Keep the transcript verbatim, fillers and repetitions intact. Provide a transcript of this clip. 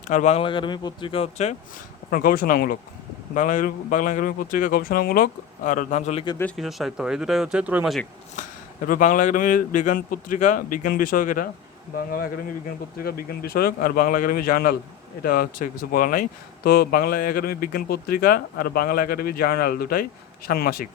আর Bangla academy পত্রিকা হচ্ছে আপনার গবেষণামূলক। বাংলা একাডেমি বাংলা একাডেমি পত্রিকা গবেষণামূলক আর ধানশালিকের দেশ কিশোর সাহিত্য, এই দুটাই হচ্ছে ত্রৈমাসিক। এরপর বাংলা একাডেমির বিজ্ঞান পত্রিকা বিজ্ঞান বিষয়ক, এটা বাংলা একাডেমি বিজ্ঞান পত্রিকা বিজ্ঞান বিষয়ক। আর বাংলা একাডেমি জার্নাল, এটা হচ্ছে কিছু বলা নাই। তো বাংলা একাডেমি বিজ্ঞান পত্রিকা আর বাংলা একাডেমি জার্নাল দুটাই ষান্মাসিক।